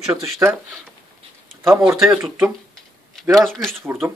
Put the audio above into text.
Atışta tam ortaya tuttum. Biraz üst vurdum.